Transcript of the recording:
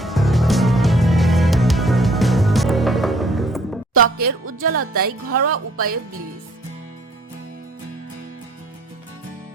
ত্বকের উজ্জ্বলতায় ঘরোয়া উপায়ে ব্লিচ।